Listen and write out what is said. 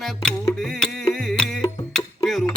கூடு பெரும்.